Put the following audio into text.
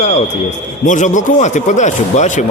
Аут є. Можна блокувати подачу, бачимо.